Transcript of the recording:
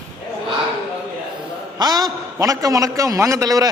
வணக்கம் வணக்கம், வாங்க தலைவரே.